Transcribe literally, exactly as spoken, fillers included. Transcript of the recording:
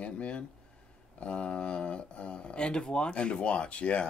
Ant-Man? Uh, uh, End of Watch? End of Watch, yeah.